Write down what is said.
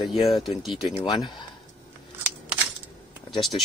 The year 2021. Just to